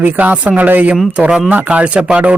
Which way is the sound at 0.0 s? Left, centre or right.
Right.